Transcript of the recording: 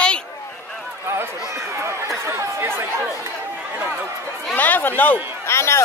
No, that's S8 Plus. Ain't no Note. Mine's a Note. I know.